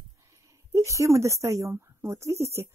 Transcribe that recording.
И все мы достаем. Вот видите?